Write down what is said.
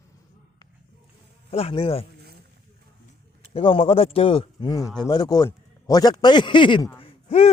ล่ะเหนื่อย แล้วก็มาก็ได้เจอเห็นไหมทุกคนหอยชักตีน